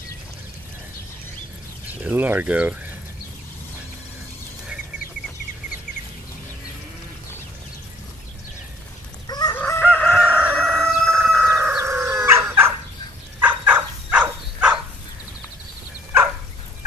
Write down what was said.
Little Largo.